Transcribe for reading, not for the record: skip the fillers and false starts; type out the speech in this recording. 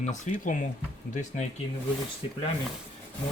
На світлому, десь на якій невеличкій плямі.